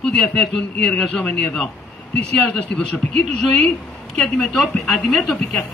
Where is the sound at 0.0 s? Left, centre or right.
Centre.